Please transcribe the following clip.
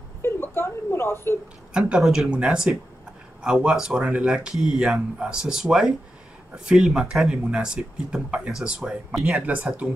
في المكان المناسب. Anta rajul munasib. Awak seorang lelaki yang sesuai, fil makanil munasib, di tempat yang sesuai. Ini adalah satu.